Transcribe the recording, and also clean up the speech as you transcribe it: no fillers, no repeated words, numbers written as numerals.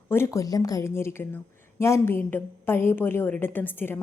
ഒരു കൊല്ലം കഴിഞ്ഞിരിക്കുന്നു. ഞാൻ വീണ്ടും പഴയ പോലെ ഒരിടത്തും സ്ഥിരമായി.